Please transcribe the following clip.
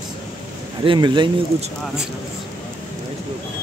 अरे मिल रहा ही नहीं कुछ।